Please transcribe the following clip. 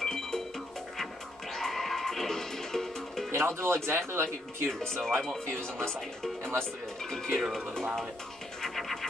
And I'll duel exactly like a computer, so I won't fuse unless the computer will allow it.